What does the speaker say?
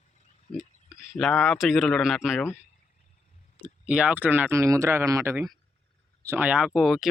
లేత ఇగురులు చూడండి ఎట్టున్నాయో. ఈ ఆకు చూడండి ఎట్టుంది, ముద్రాకు అనమాట ఇది. సో ఆ ఆకుకి.